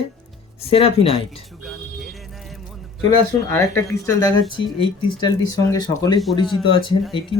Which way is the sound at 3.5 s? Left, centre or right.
Centre.